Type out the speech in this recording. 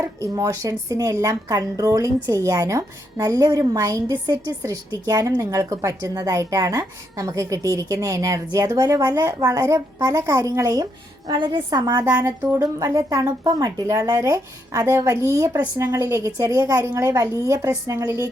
ഇമോഷൻസിനെ എല്ലാം കൺട്രോളിങ് ചെയ്യാനും നല്ലൊരു മൈൻഡ് സെറ്റ് സൃഷ്ടിക്കാനും നിങ്ങൾക്ക് പറ്റുന്നതായിട്ടാണ് നമുക്ക് കിട്ടിയിരിക്കുന്ന എനർജി. അതുപോലെ വളരെ പല കാര്യങ്ങളെയും വളരെ സമാധാനത്തോടും വളരെ തണുപ്പ മട്ടിൽ, വളരെ അത് വലിയ പ്രശ്നങ്ങളിലേക്ക്, ചെറിയ കാര്യങ്ങളെ വലിയ പ്രശ്നങ്ങളിലേക്ക്.